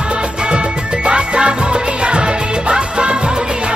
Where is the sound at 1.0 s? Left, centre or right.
Right.